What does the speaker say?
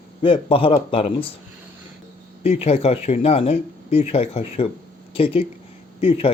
Ve baharatlarımız: 1 çay kaşığı nane, 1 çay kaşığı kekik, 1 çay